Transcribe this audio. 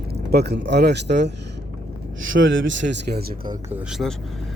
Bakın, araçta şöyle bir ses gelecek arkadaşlar.